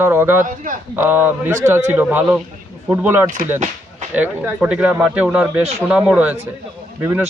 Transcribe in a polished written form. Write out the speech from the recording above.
অগাধ নিষ্ঠা ছিল, ভালো ফুটবলার ছিলেন। ফটিকরায় মাঠে ওনার বেশ সুনামও রয়েছে। বিভিন্ন।